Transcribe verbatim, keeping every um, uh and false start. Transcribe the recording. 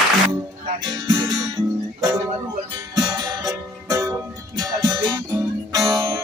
Hektarya.